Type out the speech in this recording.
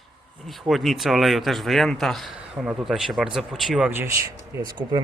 I chłodnica oleju też wyjęta. Ona tutaj się bardzo pociła gdzieś. Jest kupiona.